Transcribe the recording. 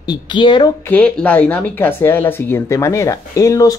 Y quiero que la dinámica sea de la siguiente manera. En los